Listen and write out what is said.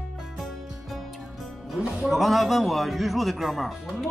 我刚才问我榆树的哥们儿。